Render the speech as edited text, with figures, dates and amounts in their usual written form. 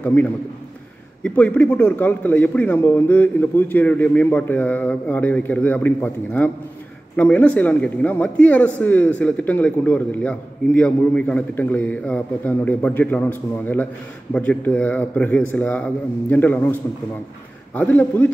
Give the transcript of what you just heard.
கம்மி நமக்கு. இப்போ இப்படிப்பட்ட ஒரு காலத்தில் எப்படி நம்ம வந்து இந்த புதுச்சேரியுடைய மேம்பாட்டை அடைய வைக்கிறது அப்படின்னு பார்த்தீங்கன்னா, நம்ம என்ன செய்யலாம்னு கேட்டிங்கன்னா, மத்திய அரசு சில திட்டங்களை கொண்டு வருது இல்லையா? இந்தியா முழுமைக்கான திட்டங்களை இப்போ தன்னுடைய பட்ஜெட்டில் அனௌன்ஸ் பண்ணுவாங்க, இல்லை பட்ஜெட்டு பிறகு சில ஜென்ரல் அனௌன்ஸ்மெண்ட் பண்ணுவாங்க. அதில்.